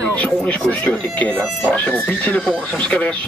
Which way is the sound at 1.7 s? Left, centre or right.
Left.